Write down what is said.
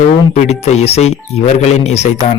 மிகவும் பிடித்த இசை இவர்களின் இசைதான்.